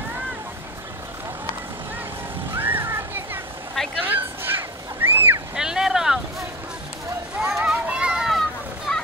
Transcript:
Hai, Căluț! El Nero!